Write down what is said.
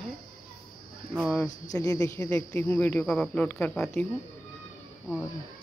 और चलिए देखिए, देखती हूँ वीडियो कब अपलोड कर पाती हूँ। और।